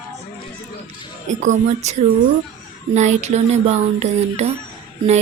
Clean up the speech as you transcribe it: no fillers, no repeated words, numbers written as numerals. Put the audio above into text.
ఈ కోమటి చెరువు నైట్ లోనే బాగుంటదంట.